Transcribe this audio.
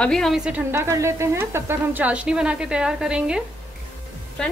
अभी हम इसे ठंडा कर लेते हैं, तब तक हम चाशनी बना के तैयार करेंगे। फ्रेंड्स,